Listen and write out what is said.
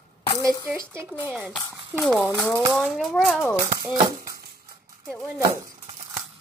Mr. Stickman, he wandered along the road and hit windows.